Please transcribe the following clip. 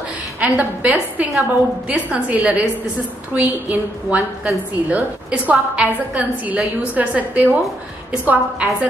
And the best thing about this concealer is this is 3-in-1 concealer. इसको आप as a concealer use कर सकते हो, इसको आप एज अ